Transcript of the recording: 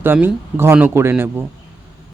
আমি ঘন করে নেব।